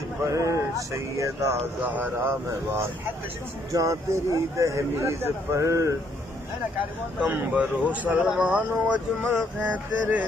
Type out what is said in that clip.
पर सैयदा ज़हरा में वार जा तेरी दहलीज पर। कंबरो सलमान अजमल है तेरे।